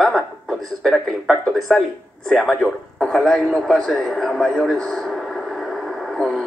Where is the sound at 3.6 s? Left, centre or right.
Centre.